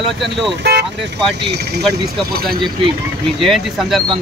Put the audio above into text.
ఆలోచనలు కాంగ్రెస్ పార్టీ ముంగడు తీసుకపోతుందని చెప్పి ఈ జయంతి సందర్భంగా.